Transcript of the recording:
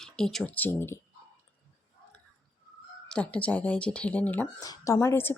এঁচোড় চিংড়ি। তো একটা জায়গায় যে ঢেলে নিলাম। তো আমার রেসিপি।